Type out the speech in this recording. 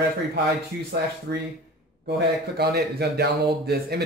Raspberry Pi 2/3. Go ahead, click on it. It's going to download this image.